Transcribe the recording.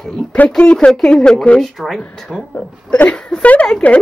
Picky, picky, picky. Straight. Say that again.